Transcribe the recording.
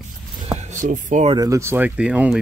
So far, that looks like the only